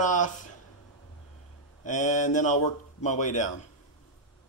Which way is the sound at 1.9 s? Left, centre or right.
Centre.